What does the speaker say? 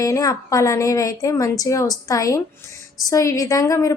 అప్పాలు అనేవి అయితే మంచిగా వస్తాయి. సో ఈ విధంగా మీరు.